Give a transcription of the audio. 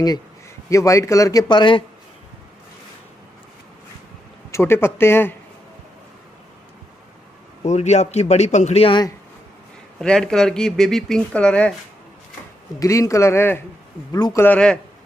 ये white colour के पर हैं, छोटे पत्ते हैं और ये आपकी बड़ी पंखुड़ियाँ हैं। रेड कलर की, baby pink colour है, ग्रीन कलर है, ब्लू कलर है।